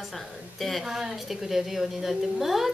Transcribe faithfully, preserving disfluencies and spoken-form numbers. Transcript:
さんって来てくれるようになって、ま